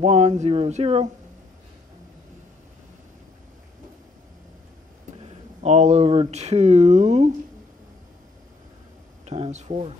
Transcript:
1, 0, 0. All over 2 times 4.